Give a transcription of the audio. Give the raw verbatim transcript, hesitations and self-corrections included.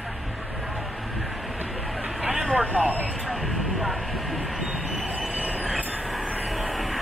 And Orthoff.